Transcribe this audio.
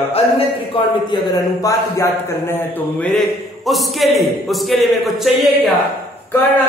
अन्य त्रिकोणमितीय अगर अनुपात ज्ञात करना है तो मेरे उसके लिए मेरे को चाहिए क्या, कर्ण।